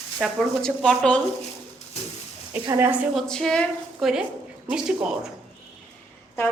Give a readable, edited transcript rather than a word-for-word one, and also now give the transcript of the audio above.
তারপর হচ্ছে পটল, এখানে আছে হচ্ছে কইরে মিষ্টি কুমড়।